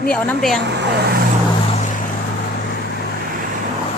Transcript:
นี่เอาน้ำแดงเออ